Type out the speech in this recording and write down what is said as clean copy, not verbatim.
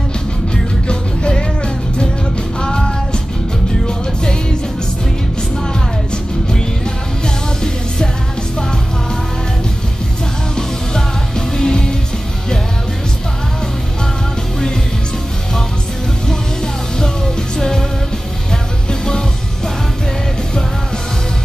You golden hair and purple eyes, but through all the days and the sleepless nights, we have never been satisfied. Time moves like the leaves, yeah, we're spiraling on the breeze, almost to the point of no return. Everything will burn, baby, burn.